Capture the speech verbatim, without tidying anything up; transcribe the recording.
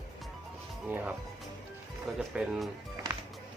นี่ครับ ก็จะเป็น